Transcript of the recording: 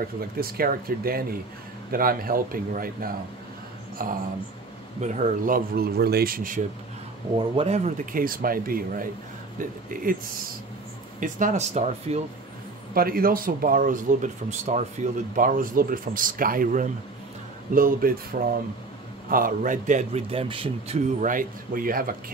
Like this character, Danny, that I'm helping right now with her love relationship or whatever the case might be, right? It's not a Starfield, but it also borrows a little bit from Starfield. It borrows a little bit from Skyrim, a little bit from Red Dead Redemption 2, right? Where you have a